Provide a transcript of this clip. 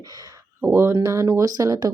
ನಾನು ಹೋದ ಸಲ.